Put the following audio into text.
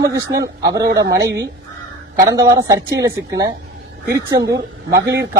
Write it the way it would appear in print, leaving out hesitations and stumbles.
ராமகிருஷ்ணன் அவரோட மனைவி கடந்த வாரம் சர்ச்சையில சிக்கின திருச்செந்தூர் மகளிர்.